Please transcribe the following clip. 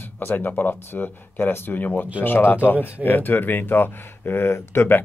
Az egy nap alatt keresztül nyomott saláta törvényt a többek.